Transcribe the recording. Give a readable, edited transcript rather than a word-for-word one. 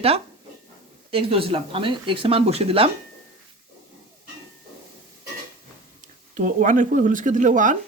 এটা এক্স ধরেছিলাম, আমি এক্স মান বসিয়ে দিলাম। তো ওয়ানের উপর হোল স্কোয়ার দিলে ওয়ান।